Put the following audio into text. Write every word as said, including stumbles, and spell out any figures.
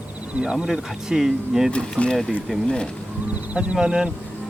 이 아무래도 같이 얘네들이 지내야 되기 때문에. 하지만은.